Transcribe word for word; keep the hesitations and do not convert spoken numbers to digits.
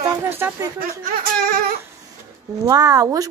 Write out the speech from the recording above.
Stop, stop it, Christian. Wow, which